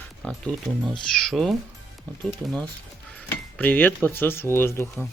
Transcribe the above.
А тут у нас що? А тут у нас привет, подсос воздуха.